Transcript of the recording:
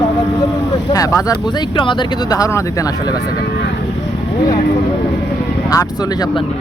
হ্যাঁ, বাজার বুঝে একটু আমাদেরকে যদি ধারণা দিতেন আসলে বেচা কেন। 48 আপনার।